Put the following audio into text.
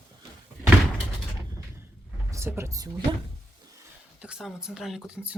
Все працює. Так само центральний кондиціонер.